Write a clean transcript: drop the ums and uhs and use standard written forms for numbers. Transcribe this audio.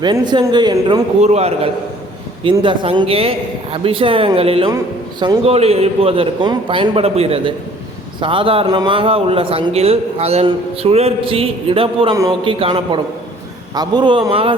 வெண்சங்கு என்றும் கூறுவார்கள். இந்த சங்கே அபிஷேகங்களிலும் சங்கொலி எழுப்புவதற்கும் பயன்படுகிறது. சாதாரணமாக உள்ள சங்கில் அதன் சுழற்சி இடப்புறம் நோக்கி காணப்படும். அபூர்வமாக.